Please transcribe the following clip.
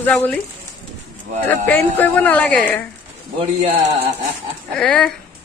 পূজা বুলি। পেইণ্ট কৰিব নালাগে। বঢ়িয়া। এ।